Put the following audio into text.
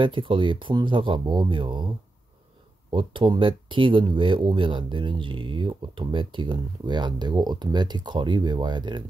Automatically의 품사가 뭐며 automatic은 왜 오면 안 되는지, automatic은 왜 안 되고 automatically 왜 와야 되는지.